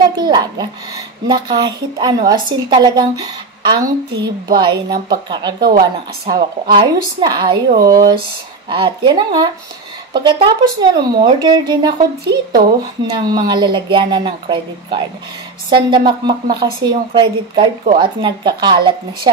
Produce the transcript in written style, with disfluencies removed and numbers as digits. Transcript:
Laglag na kahit ano, as in talagang ang tibay ng pagkakagawa ng asawa ko. Ayos na ayos. At yan na nga. Pagkatapos nun, umorder din ako dito ng mga lalagyanan ng credit card. Sandamakmak na kasi yung credit card ko at nagkakalat na siya.